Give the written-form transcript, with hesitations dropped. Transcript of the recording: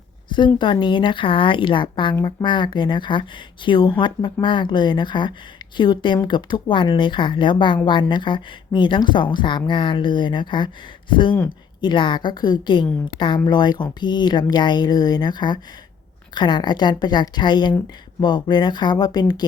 ซึ่งตอนนี้นะคะอีหลาปังมากๆเลยนะคะ คิวฮอตมากๆเลยนะคะ คิวเต็มเกือบทุกวันเลยค่ะ แล้วบางวันนะคะ มีตั้ง2-3งานเลยนะคะ ซึ่งอีหลาก็คือเก่งตามรอยของพี่ลำไยเลยนะคะ ขนาดอาจารย์ประจักษ์ชัยยังบอกเลยนะคะว่าเป็นเก่ง